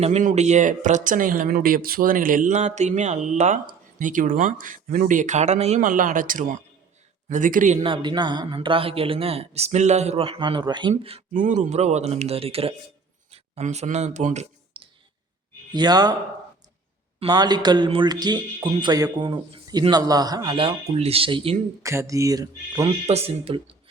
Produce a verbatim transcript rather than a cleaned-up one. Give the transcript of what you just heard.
நம்மினுடைய பிரச்சனைகள், நம்மினுடைய சோதனைகள் எல்லாத்தையுமே அல்லாஹ் நீக்கி விடுவான். நம்மினுடைய கடனையும் அல்லாஹ் அடைச்சிருவான். அந்த திக்ரு என்ன அப்படின்னா, நன்றாக கேளுங்க. பிஸ்மில்லாஹிர் ரஹ்மான் ரஹீம் நூறு முறை ஓதணும் இந்த திக்ரை. நம்ம சொன்னது போன்று. யா மாலிகல் முல்கி குன் ஃபயகூனு இன்னல்லாஹ அலா குல்லி ஷைஇன் கதீர். ரொம்ப சிம்பிள்.